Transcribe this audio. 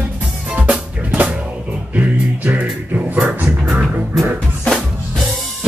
Tell the DJ to fix it.